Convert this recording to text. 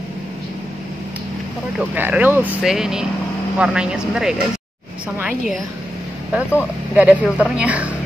Produk nggak real sih ini warnanya sebentar ya guys. Sama aja. Padahal tuh nggak ada filternya.